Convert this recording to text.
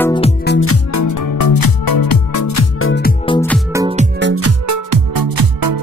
(no speech)